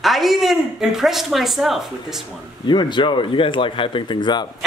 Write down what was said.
I even impressed myself with this one. You and Joe, you guys like hyping things up.